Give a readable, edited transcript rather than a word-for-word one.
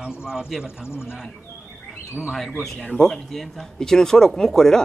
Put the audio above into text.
Ababyeyi batanga 8 tumuhaye rwose yareba uko abigenza. Ikintu nshobora kumukorera.